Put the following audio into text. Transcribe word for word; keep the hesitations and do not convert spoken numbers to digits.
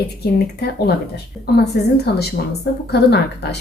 Etkinlikte olabilir. Ama sizin tanışmanızda bu kadın arkadaş.